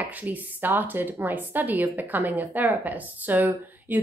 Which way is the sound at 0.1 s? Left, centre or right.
Right.